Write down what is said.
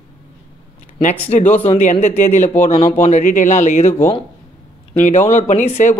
Next dose வந்து எந்த தேதியில் போடணும் போன்ற டீட்டெயிலாம் அதில் இருக்கும். நீங்கள் டவுன்லோட் பண்ணி சேவ்.